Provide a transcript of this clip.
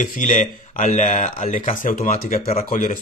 File alle casse automatiche per raccogliere.